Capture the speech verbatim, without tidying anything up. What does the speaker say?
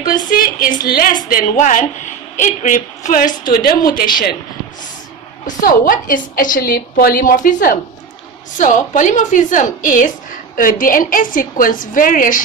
Frequency is less than one, it refers to the mutation. So what is actually polymorphism? So polymorphism is a D N A sequence variation.